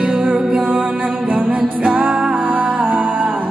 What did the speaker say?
You're gone, I'm gonna try.